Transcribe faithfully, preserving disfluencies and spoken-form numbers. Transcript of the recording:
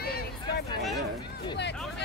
Oh, yeah.